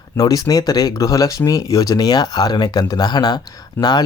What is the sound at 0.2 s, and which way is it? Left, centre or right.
Speech, left.